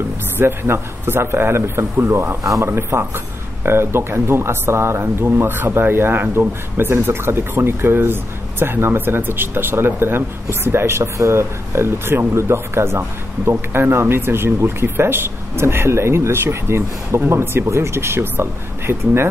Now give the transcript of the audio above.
بزاف حنا تعرف عالم الفن كله عامر نفاق، donc عندهم أسرار، عندهم خبايا، عندهم مثلا تلقى des chroniqueuses حتى هنا مثلا تتشد 10000 درهم والسيدة عايشه في le Triangle d'Or في كازا. donc أنا ملي تنجي نقول كيفاش تنحل العينين على شي وحدين، donc هما ما تيبغيوش داك الشيء يوصل حيت الناس.